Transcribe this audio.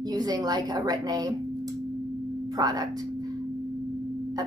Using like a Retin-A product. A